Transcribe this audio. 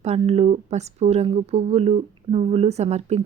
పండ్లు, పసుపు రంగు పువ్వులు, నువ్వులు సమర్పించాలి.